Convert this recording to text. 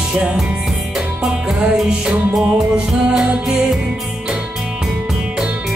Сейчас, пока еще можно петь.